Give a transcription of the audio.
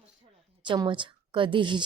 चम्मच कधी।